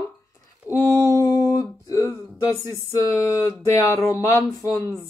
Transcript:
Und das ist der Roman von